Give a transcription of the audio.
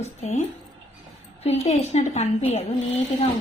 చూస్తే ఫిల్టర్ వేసినట్టు కనిపించదు, నీట్గా.